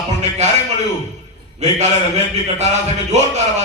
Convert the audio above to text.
આપણને ક્યારે મળ્યું? ગઈકાલે રમેશભાઈ કટારા સાહેબે જોરદાર વાત.